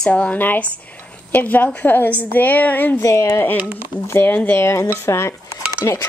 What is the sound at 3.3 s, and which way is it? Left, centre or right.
A woman's voice, left.